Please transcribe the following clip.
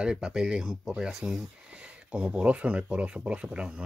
El papel es un papel así como poroso, no es poroso, poroso, pero no.